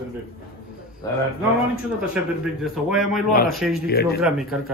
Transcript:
Berbec. Nu am luat niciodată așa berbec de ăsta. Oaia mai luat la 60 de kilograme.